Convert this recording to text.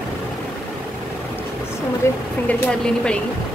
सो मुझे फिंगर की हेल्प लेनी पड़ेगी।